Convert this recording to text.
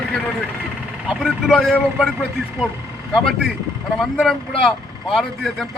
వ్యక్తి అభివృద్ధిలో ఏ ఒక్కరికి కూడా తీసుకోడు. కాబట్టి మనమందరం కూడా భారతీయ జనతా.